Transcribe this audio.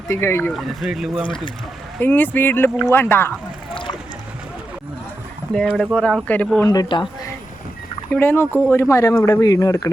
എത്തിക്കഴിഞ്ഞു. സ്പീഡിൽ പോകാൻ പറ്റും. ഇനി സ്പീഡിൽ പോവണ്ട. ദേ ഇവിടെ കുറേ ആൾക്കാർ പോകുന്നുണ്ട് കേട്ടാ. ഇവിടെ നോക്കൂ, ഒരു മരം ഇവിടെ വീണ് കിടക്കണ്.